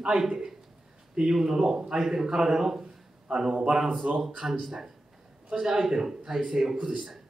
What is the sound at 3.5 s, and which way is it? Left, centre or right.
Speech, right.